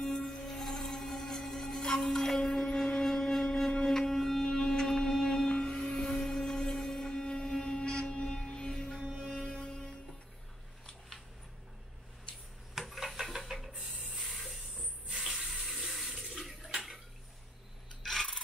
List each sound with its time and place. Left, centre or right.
0.0 s music: centre
12.7 s a sound: centre
15.1 s water tap: centre
16.7 s tick-tock: centre
18.0 s rub: centre